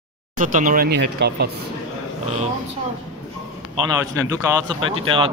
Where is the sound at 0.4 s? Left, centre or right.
Right.